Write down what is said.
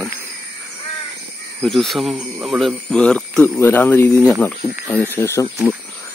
ഒരു ദിവസം നമ്മുടെ വേർത്ത് വരാവുന്ന രീതിയിൽ ഞാൻ നടക്കും. അതിനുശേഷം.